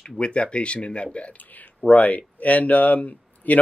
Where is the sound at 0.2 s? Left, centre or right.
Left.